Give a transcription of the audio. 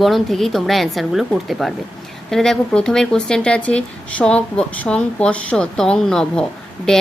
বিবরণ থেকেই তোমরা অ্যান্সারগুলো করতে পারবে। তাহলে দেখো, প্রথমের কোশ্চেনটা আছে সংপশ্য তং নভ।